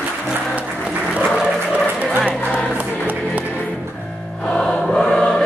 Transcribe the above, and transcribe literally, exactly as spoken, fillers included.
Right.